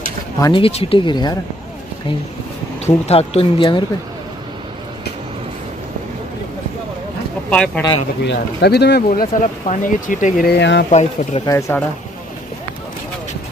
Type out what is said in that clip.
पानी के छींटे गिरे यार, कहीं थूक थाक तो नहीं दिया मेरे पे। पाइप फटा यहाँ पे कोई यार। तभी तो मैं बोला साला पानी के छींटे गिरे यहाँ, पाइप फट रखा है सारा।